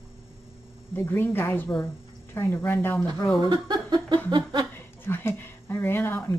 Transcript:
The green guys were trying to run down the road. So I ran out and